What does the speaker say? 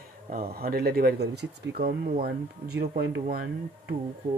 100लाई divide गरेपछि it's become 0.12को।